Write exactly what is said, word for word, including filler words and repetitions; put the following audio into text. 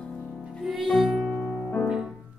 Puis.